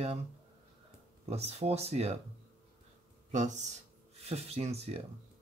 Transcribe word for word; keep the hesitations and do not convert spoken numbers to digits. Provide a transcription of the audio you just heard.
M plus four C M plus fifteen C M.